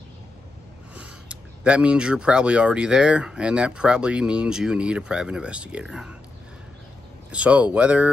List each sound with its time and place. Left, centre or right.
0.9 s speech: centre
7.2 s speech: centre